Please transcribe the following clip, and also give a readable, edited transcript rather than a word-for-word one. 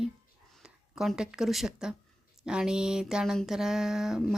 Contact करू शकता. आणि त्यानंतर.